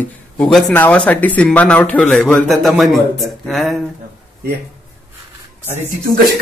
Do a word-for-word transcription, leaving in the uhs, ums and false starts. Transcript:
उगाच नावासाठी सिम्बा नाव ठेवलंय, बोलतात मनी. बोलतात. हा. ये. अरे, तिथून कशी?